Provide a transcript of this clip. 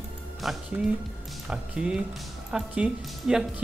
Aqui, aqui, aqui e aqui.